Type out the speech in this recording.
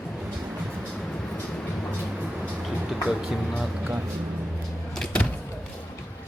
Тут така кімнатка.